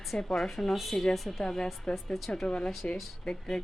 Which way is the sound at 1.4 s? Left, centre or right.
Left.